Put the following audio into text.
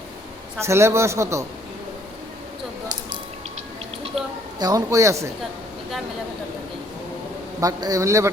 ছেলের বয়স কত? 14, 14। এখন কই আছে? এটা মেলা ভেতর থাকে। এমএলএ।